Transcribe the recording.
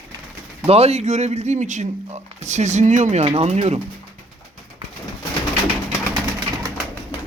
Daha iyi görebildiğim için sezinliyorum yani, anlıyorum.